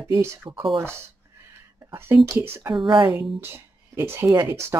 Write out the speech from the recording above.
Beautiful colours. I think it's around, it's here it starts.